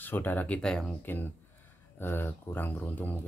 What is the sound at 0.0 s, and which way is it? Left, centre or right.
Speech, left.